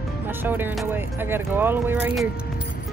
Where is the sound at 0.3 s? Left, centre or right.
Centre.